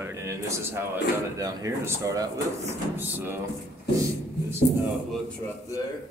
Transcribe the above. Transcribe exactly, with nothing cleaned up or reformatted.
And this is how I done it down here to start out with. So this is how it looks right there.